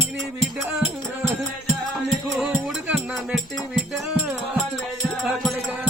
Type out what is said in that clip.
నీ బిడ్డ నీకు ఉడికన్నా మెట్టి బిడ్డ కొడుకా.